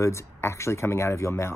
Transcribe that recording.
Actually coming out of your mouth.